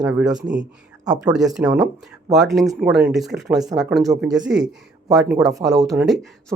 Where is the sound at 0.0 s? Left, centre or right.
Centre.